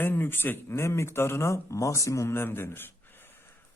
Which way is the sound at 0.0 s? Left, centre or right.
Left.